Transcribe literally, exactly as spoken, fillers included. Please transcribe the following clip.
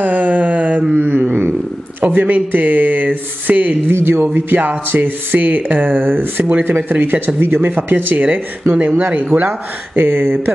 Ehm, ovviamente se il video vi piace, se, eh, se volete mettere mi piace al video, a me fa piacere, non è una regola, eh, però.